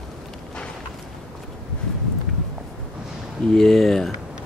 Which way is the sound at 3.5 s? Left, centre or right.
Centre.